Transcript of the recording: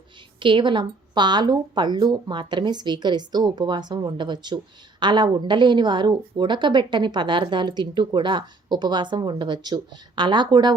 కేవలం పాలు, పళ్ళు మాత్రమే స్వీకరిస్తూ ఉపవాసం ఉండవచ్చు. అలా ఉండలేని వారు ఉడకబెట్టని పదార్థాలు తింటూ కూడా ఉపవాసం ఉండవచ్చు. అలా కూడా.